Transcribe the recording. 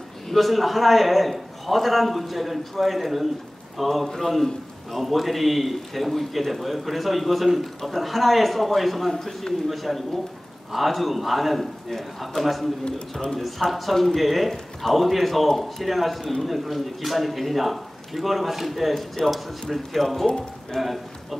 이것은 하나의 커다란 문제를 풀어야 되는 그런 모델이 되고 있게 되고요. 그래서 이것은 어떤 하나의 서버에서만 풀 수 있는 것이 아니고 아주 많은, 예, 아까 말씀드린 것처럼 4,000개의 가우디에서 실행할 수 있는 그런 이제 기반이 되느냐, 이거를 봤을 때 실제 accessibility하고 예,